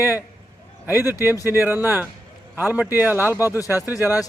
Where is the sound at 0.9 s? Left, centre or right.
Right.